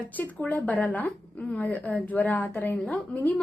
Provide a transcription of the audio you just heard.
ಕಚ್ಚಿದ ಕೂಡಲೇ ಬರಲ್ಲ ಜ್ವರ, ಆ ಥರ ಏನಿಲ್ಲ. ಮಿನಿಮಮ್.